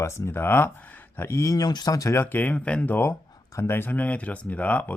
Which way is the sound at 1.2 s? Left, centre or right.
Left.